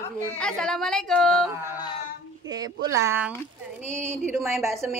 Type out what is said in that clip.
Assalamualaikum. Oke, pulang. Nah, ini di rumah Mbak Semi.